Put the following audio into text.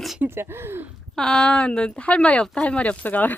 진짜. 아, 너 할 말이 없다, 할 말이 없어, 가을아.